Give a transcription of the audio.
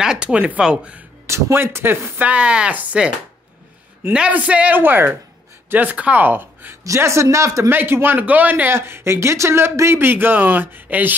Not 24, 25 7. Never said a word. Just call. Just enough to make you want to go in there and get your little BB gun and